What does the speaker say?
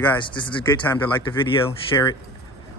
You guys, this is a great time to like the video, share it.